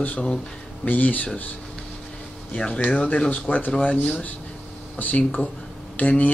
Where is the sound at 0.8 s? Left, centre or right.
Left.